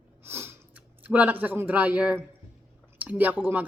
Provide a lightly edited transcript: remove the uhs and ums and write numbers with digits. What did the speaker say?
Wala na kasi akong dryer. Hindi ako gumagamit.